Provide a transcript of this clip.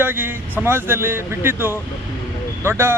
ಸಮಾಜದಲ್ಲಿ ಬಿಟ್ಟಿದ್ದು ದೊಡ್ಡ.